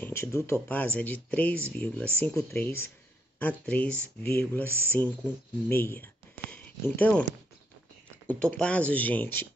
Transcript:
Gente, do topázio é de 3,53 a 3,56. Então, o topázio, gente,